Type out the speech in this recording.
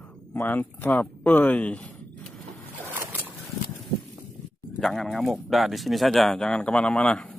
Mantap, euy. Jangan ngamuk, dah di sini saja, jangan kemana-mana.